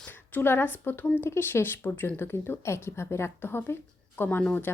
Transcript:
চুলার আঁচ প্রথম থেকে শেষ পর্যন্ত কিন্তু একইভাবে রাখতে হবে, কমানো যাবে।